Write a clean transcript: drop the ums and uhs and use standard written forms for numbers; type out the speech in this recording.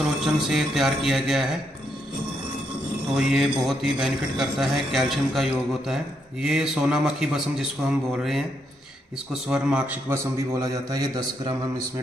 लोचन से तैयार किया गया है, तो ये बहुत ही बेनिफिट करता है, कैल्शियम का योग होता है। ये सोनामुखी भस्म जिसको हम बोल रहे हैं, इसको स्वर्ण माक्षिक भस्म भी बोला जाता है। ये 10 ग्राम हम इसमें।